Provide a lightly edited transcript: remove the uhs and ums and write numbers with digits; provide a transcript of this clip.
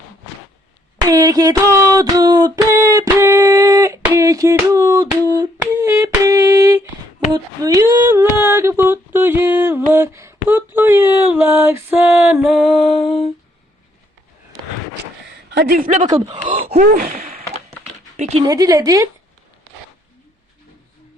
İyi ki doğdun Pepe. İyi ki doğdun Pepe. Mutlu yıllar, mutlu yıllar, mutlu yıllar sana. Hadi üfle bakalım. Uf. Peki ne diledin?